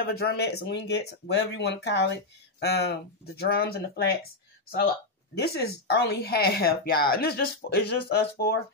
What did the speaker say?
Drumettes, wingettes, whatever you want to call it. The drums and the flats. So this is only half, y'all. And it's just us four.